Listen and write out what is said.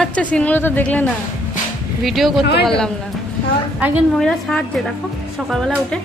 আচ্ছা, সিনগুলো তো দেখলে না, ভিডিও করতে পারলাম না। একজন মহিলা সাহায্যে দেখো সকালবেলা উঠে।